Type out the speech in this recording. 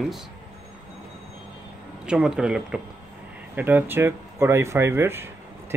চমৎকার ল্যাপটপ। এটা হচ্ছে কোর i5-এর।